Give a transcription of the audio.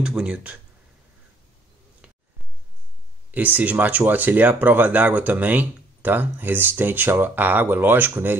Muito bonito. Esse smartwatch ele é à prova d'água também, tá? Resistente à água, lógico, né?